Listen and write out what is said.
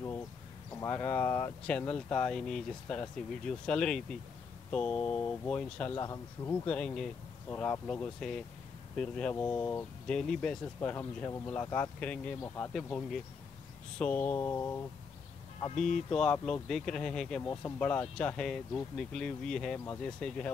जो हमारा चैनल था, यानी जिस तरह से वीडियो चल रही थी, तो वो इंशाल्लाह हम शुरू करेंगे और आप लोगों से फिर जो है वो डेली बेसिस पर हम जो है वो मुलाकात करेंगे, मुखातिब होंगे। सो अभी तो आप लोग देख रहे हैं कि मौसम बड़ा अच्छा है, धूप निकली हुई है, मज़े से जो है।